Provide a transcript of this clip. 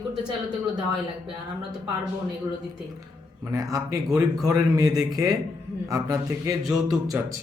করতে চাইলে তো এগুলো দেওয়াই লাগবে, আর আমরা তো পারবো না এগুলো দিতে। মানে আপনি গরিব ঘরের মেয়ে দেখে আপনার থেকে যৌতুক চাচ্ছে।